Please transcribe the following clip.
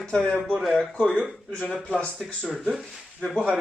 Haritayı buraya koyup üzerine plastik sürdük ve bu